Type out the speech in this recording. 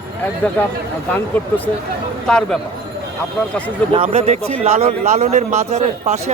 এক জায়গা গান করতেছে, তার ব্যাপার। আপনার কাছে যে আমরা দেখছি লালনের মাজারের পাশে।